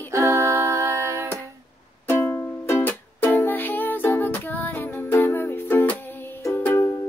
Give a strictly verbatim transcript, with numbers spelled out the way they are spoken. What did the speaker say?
Are. When my hair's over gone and my memory fades.